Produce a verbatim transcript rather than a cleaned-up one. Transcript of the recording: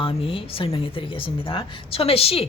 마음이 설명해 드리겠습니다. 처음에 C.